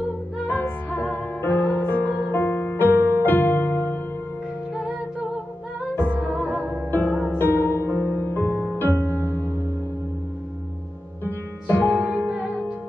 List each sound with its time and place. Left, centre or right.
0.4 s music: left
2.3 s music: left
4.7 s music: right
5.9 s music: left
6.2 s music: right
6.6 s music: left
7.2 s music: left
11.2 s music: left